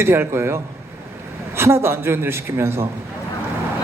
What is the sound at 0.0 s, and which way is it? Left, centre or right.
A man's voice, right.